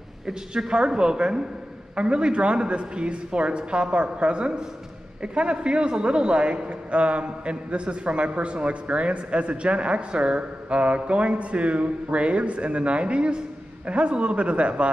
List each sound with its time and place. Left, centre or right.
0.6 s a man's voice: centre